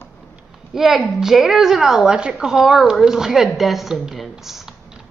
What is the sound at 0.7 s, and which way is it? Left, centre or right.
A woman's voice, centre.